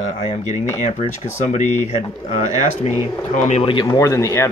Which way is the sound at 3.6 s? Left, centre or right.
Left.